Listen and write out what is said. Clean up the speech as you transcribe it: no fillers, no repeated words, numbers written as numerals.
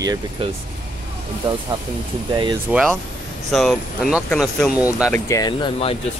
Year, because it does happen today as well. So I'm not gonna film all that again. I might just